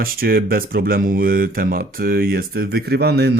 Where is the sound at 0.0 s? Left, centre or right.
Right.